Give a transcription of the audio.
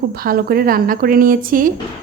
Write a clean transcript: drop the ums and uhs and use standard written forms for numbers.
খুব ভালো করে রান্না করে নিয়েছি।